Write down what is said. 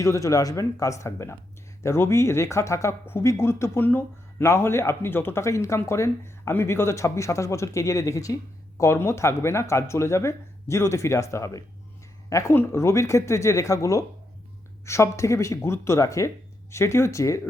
জিরোতে চলে আসবেন, কাজ থাকবে না। তা রবি রেখা থাকা খুবই গুরুত্বপূর্ণ, না হলে আপনি যত টাকা ইনকাম করেন, আমি বিগত 26-27 বছর কেরিয়ারে দেখেছি, কর্ম থাকবে না, কাজ চলে যাবে, জিরোতে ফিরে আসতে হবে। এখন রবির ক্ষেত্রে যে রেখাগুলো সব থেকে বেশি গুরুত্ব রাখে সেটি হচ্ছে